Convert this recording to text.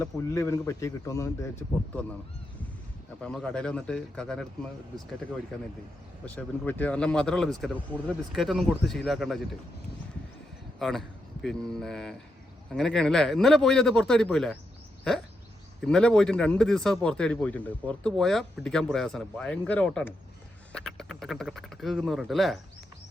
പുല്ല് ഇവനക്ക് പറ്റിയ കിട്ടുമെന്ന് വിചാരിച്ച് പുറത്ത് വന്നതാണ്. അപ്പോൾ നമ്മൾ കടയിൽ വന്നിട്ട് കാക്കാന്റെ അടുത്ത് നിന്ന് ബിസ്ക്കറ്റൊക്കെ മേടിക്കാൻ കരുതി. പക്ഷേ ഇവനക്ക് പറ്റിയ നല്ല മധുരമുള്ള ബിസ്ക്കറ്റ്, അപ്പോൾ കൂടുതൽ ബിസ്ക്കറ്റൊന്നും കൊടുത്ത് ശീലാക്കണ്ട വെച്ചിട്ട് ആണ്. പിന്നെ അങ്ങനെയൊക്കെയാണ് അല്ലേ. ഇന്നലെ പോയില്ലേ? ഇത് പുറത്തേടി പോയില്ലേ? ഇന്നലെ പോയിട്ടുണ്ട്, 2 ദിവസം പുറത്തേടി പോയിട്ടുണ്ട്. പുറത്ത് പോയാൽ പിടിക്കാൻ പ്രയാസമാണ്, ഭയങ്കര ഓട്ടാണ്, ടക്ക് ടക്ക് ടക്ക് ടക്ക് ടക്ക് എന്ന് പറഞ്ഞിട്ട് അല്ലേ.